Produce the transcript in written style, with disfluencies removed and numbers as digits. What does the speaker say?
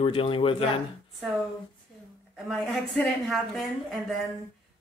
Were dealing with then? So my accident happened, and then